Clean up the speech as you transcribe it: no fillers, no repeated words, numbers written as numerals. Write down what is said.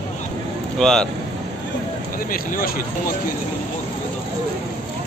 وار. هذه ما يخليوهاش يدخل.